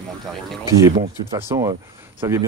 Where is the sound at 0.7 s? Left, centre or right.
Centre.